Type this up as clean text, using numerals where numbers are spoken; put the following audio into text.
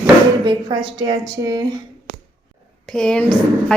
ব্রেকফাস্টে আছে। ফ্রেন্ডস।